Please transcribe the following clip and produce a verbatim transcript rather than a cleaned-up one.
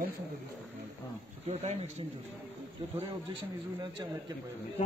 त्यो time extend त्यो थोरै ऑब्जेक्शन इशू ना चांग।